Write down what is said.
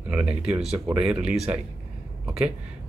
നിങ്ങളുടെ negative energy കുറേ റിലീസായി. ഓക്കെ.